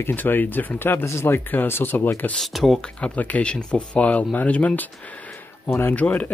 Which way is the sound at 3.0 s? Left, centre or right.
Left.